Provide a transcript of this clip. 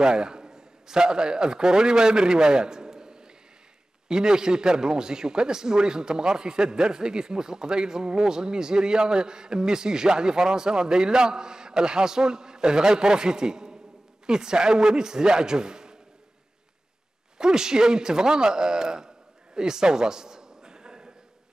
رواية، سأذكر رواية من الروايات. Yenna-yak les pères blancs zik ukad, asmi wala yiwet n temɣart i taddart dagi, tmurt n Leqbayel, telluẓ, lmizirya, mmi-s ijaḥ di Fransa, anda yella, lḥaṣul, dɣa iprofiti. Ittɛawan-itt d leɛǧeb. Kulci ayen tebɣa, yessaweḍ-as-t.